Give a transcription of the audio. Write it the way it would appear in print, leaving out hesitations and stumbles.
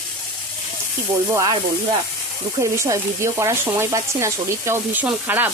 কি বলবো আর বন্ধুরা, দুঃখের বিষয়, ভিডিও করার সময় পাচ্ছি না, শরীরটাও ভীষণ খারাপ।